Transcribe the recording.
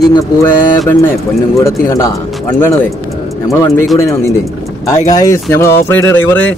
പൂവേ പെണ്ണെ പൊന്നും കൂടത്തിന് കണ്ടാ വൺ വേണതേ. നമ്മൾ വൺ വേ കൂടെ വന്നില്ലേ. ഹായ് ഗായ്സ്, നമ്മൾ off ride driver.